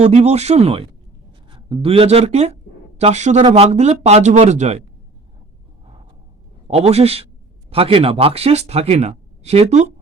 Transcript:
অধিবর্ষ নয়। 2000কে 400 দ্বারা ভাগ দিলে 5 বার যায়, অবশেষ থাকে না, ভাগশেষ থাকে না, সেহেতু।